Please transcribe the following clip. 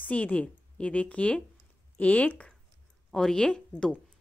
सीधे, ये देखिए एक और ये दो।